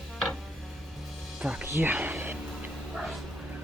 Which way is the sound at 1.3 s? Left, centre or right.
Centre.